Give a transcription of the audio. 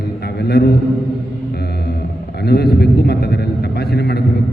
ತಾವೆಲ್ಲರೂ ಅನ್ವಯಿಸಬೇಕು ಮತ್ತು ಅದರಲ್ಲಿ ತಪಾಸಣೆ ಮಾಡ್ಕೋಬೇಕು.